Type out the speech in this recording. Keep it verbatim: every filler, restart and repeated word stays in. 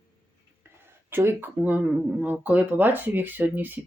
Чоловік, м, коли побачив їх сьогодні всі.